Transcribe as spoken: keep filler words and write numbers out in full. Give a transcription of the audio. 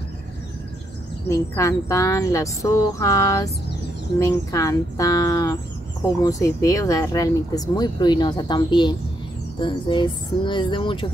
Me encantan las hojas, me encanta cómo se ve, o sea, realmente es muy pruinosa también. Entonces no es de mucho.